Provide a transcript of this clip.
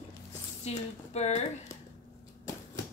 Super.